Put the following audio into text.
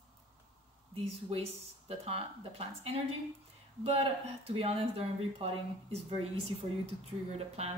This wastes the plant's energy, but to be honest, during repotting, it's very easy for you to trigger the plant.